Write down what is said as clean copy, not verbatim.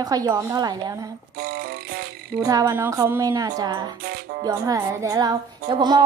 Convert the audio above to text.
ค่อยยอมเท่าไหร่แล้วนะครับ ดูท่าว่าน้องเขาไม่น่าจะ ยอมเท่าไหร่เดี๋ยวผมเอา